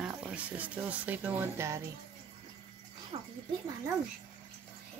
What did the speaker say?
Atlas is still sleeping with Daddy. Ow, you bit my nose.